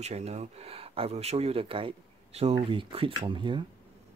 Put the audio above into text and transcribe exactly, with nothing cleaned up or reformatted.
Channel. I will show you the guide. So we quit from here.